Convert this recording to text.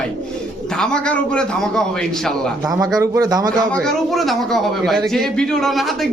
ধামাকার উপরে ধামাকা হবে ইনশাল্লাহ। ধামাকার উপরে ধামাকা হবে। ধামাকার উপরে ধামাকা হবে ভাই, যে ভিডিওটা না।